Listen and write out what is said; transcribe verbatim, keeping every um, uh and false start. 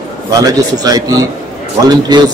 Balaji Society, volunteers.